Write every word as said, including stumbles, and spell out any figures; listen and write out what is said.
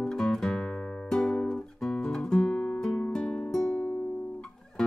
(no speech)